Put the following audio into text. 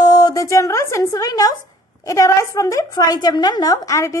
The general sensory nerves, it arises from the trigeminal nerve and it